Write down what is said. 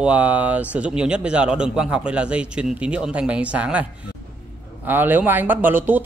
Sử dụng nhiều nhất bây giờ đó đường quang học, đây là dây truyền tín hiệu âm thanh bằng ánh sáng này. Nếu mà anh bắt Bluetooth.